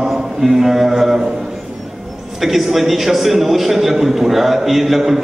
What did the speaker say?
В такі складні часи не лише для культури, а і для культури.